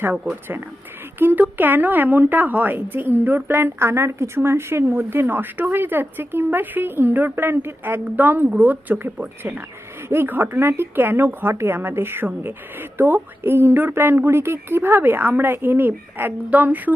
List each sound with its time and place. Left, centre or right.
1.2 s a woman's voice: right